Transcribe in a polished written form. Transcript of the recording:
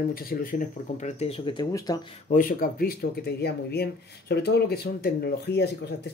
Muchas ilusiones por comprarte eso que te gusta o eso que has visto que te iría muy bien, sobre todo lo que son tecnologías y cosas de